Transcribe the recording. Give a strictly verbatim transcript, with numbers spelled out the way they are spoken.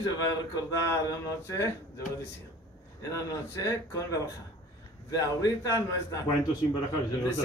Yo voy a recordar la noche, yo voy a decir, en la noche con ברכה. Ahorita no está. Cuento sin ברכה.